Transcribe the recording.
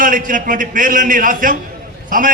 ఇచ్చినటువంటి పేర్లన్నీ రాశాం. సమయం.